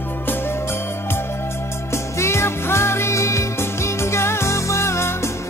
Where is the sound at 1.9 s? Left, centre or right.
Left.